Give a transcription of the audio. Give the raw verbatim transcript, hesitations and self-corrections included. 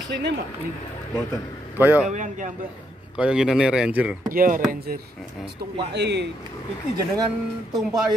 Asline mak. Mboten. Kaya Gawean ki ambek. Kaya ngene Ranger. Ya Ranger. Heeh. Tumpake. Iki jenengan tumpaki.